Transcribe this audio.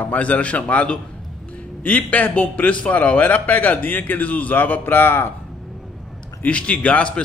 Mas era chamado Hiper Bompreço Farol. Era a pegadinha que eles usavam para instigar as pessoas.